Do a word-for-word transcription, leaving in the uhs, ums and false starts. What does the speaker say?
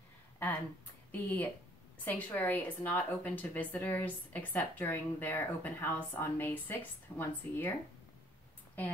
Um, the sanctuary is not open to visitors except during their open house on May sixth, once a year.